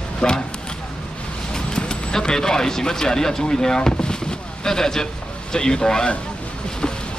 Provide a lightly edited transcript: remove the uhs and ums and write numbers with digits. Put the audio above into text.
来，这白带鱼想欲食，你要注意听哦。这油大的。